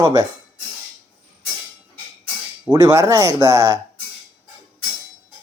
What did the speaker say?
बाब्या, उडी मार ना एकदा.